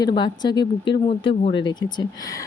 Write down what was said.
বাচ্চাকে বুকের মধ্যে ভরে রেখেছে।